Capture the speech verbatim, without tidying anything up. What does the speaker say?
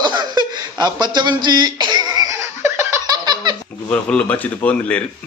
ಆ ಪಚ್ಚ ಮುಂಚಿ ಫುಲ್ ಬಚ್ಚಿದ್ದು ಪೋಂದಿಲ್ಲೇರು.